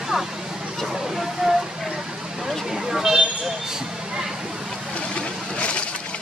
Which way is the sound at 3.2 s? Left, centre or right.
Centre.